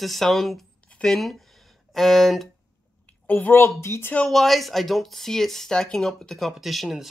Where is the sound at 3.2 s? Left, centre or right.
Left.